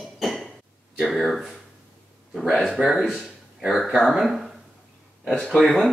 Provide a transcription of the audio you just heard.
Did you ever hear of the Raspberries? Eric Carmen? That's Cleveland.